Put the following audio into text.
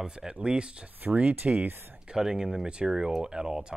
At least 3 teeth cutting in the material at all times.